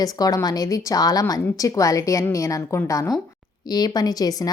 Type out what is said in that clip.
చేసుకోవడం అనేది చాలా మంచి క్వాలిటీ అని నేను అనుకుంటాను. ఏ పని చేసినా.